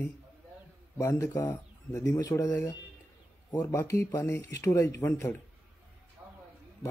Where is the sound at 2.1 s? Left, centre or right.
Left.